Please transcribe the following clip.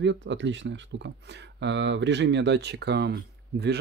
Свет, отличная штука. В режиме датчика движения.